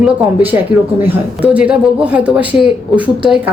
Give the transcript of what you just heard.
কম বেশি একই রকমই হয়। তো যেটা বলবো, হয়তোবা সে ওষুধটাই।